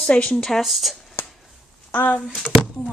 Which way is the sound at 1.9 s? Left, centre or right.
Left.